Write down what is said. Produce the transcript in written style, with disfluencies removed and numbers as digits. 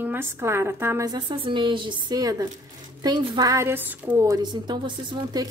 Mais clara, tá? Mas essas meias de seda tem várias cores, então vocês vão ter